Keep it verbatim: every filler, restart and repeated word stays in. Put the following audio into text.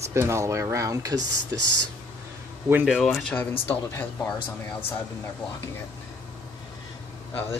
Spin all the way around because this window which I've installed, it has bars on the outside and they're blocking it. Uh,